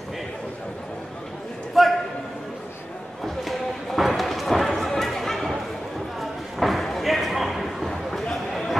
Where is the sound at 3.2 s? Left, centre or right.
Centre.